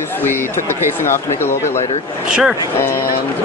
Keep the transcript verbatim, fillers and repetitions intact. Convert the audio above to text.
We took the casing off to make it a little bit lighter. Sure. And